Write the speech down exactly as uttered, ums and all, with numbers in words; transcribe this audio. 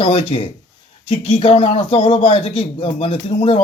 হয়েছে, ঠিক কী কারণে আনাস্থা হলো বা এটা কি আহ, মানে তৃণমূলের?